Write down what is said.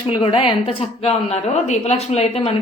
కూడా ఎంత చక్కగా ఉన్నారో. దీపలక్ష్ములు అయితే మనకి.